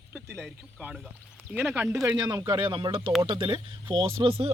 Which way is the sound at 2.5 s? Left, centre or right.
Right.